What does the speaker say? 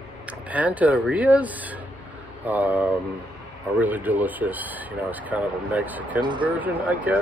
Panterias are really delicious. You know, it's kind of a Mexican version, I guess.